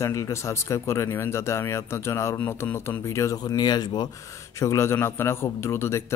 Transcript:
চ্যানেলটি সাবস্ক্রাইব করে নেবেন, যাতে আমি আপনার জন্য আরও নতুন নতুন ভিডিও যখন নিয়ে আসবো সেগুলো যেন আপনারা খুব দ্রুত দেখতে।